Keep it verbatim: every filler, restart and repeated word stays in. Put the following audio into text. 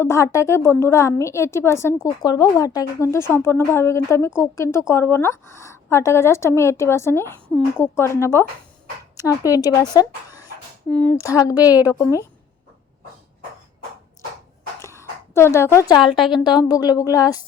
ভাতটাকে বন্ধুরা আমি eighty percent cook করবো। ভাতটাকে কিন্তু সম্পূর্ণভাবে কিন্তু আমি কুক কিন্তু করব না, ভাতটাকে জাস্ট আমি এইট্টি পার্সেন্টই কুক করে নেব, আর টোয়েন্টি পার্সেন্ট থাকবে এরকমই। তো দেখো চালটা কিন্তু আমার বুগলে বুগলে আসছে।